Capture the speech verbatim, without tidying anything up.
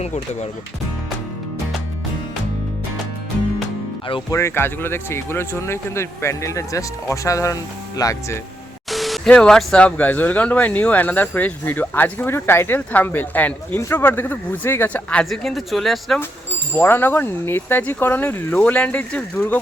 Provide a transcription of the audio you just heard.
করতে পারবো। আর ওপরের কাজগুলো দেখছি, এগুলোর জন্যই কিন্তু প্যান্ডেলটা জাস্ট অসাধারণ লাগছে। Hey, what's up guys, welcome to my new another fresh video. আজকে video title, thumbnail and intro part দেখে তো বুঝেই গেছে, আজকে কিন্তু চলে আসলাম বরানগর নেতাজি কলোনি লো ল্যান্ডের যে দুর্গা।